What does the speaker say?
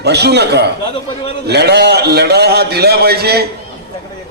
बसू नका. लढा हा दिला पाहिजे.